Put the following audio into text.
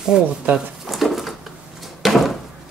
Uuvuttat.